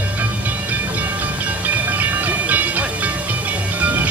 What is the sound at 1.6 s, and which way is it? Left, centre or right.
Music, right.